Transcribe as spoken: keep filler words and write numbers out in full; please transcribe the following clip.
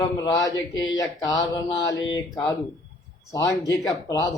రాజకీయ కారణాలే కాదు, సాంఘిక ప్రాధాన్యత.